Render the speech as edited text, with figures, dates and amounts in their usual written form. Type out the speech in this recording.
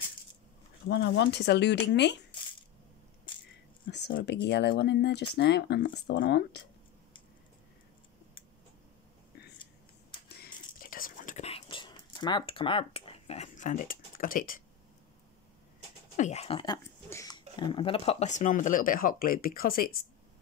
The one I want is eluding me. I saw a big yellow one in there just now, and that's the one I want. But it doesn't want to come out. Come out, come out. There, found it. Got it. Oh yeah, I like that. I'm going to pop this one on with a little bit of hot glue because it's